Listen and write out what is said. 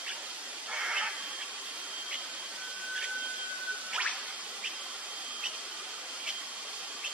(no speech)